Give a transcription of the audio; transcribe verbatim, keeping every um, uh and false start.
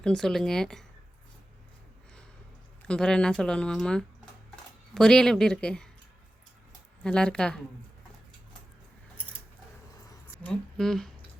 இருக்குன்னு சொல்லுங்கள். அப்புறம் என்ன சொல்லணும் மாமா? பொரியல் எப்படி இருக்குது? நல்லா இருக்கா? ம். ம்.